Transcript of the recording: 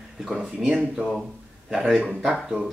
El conocimiento, la red de contactos.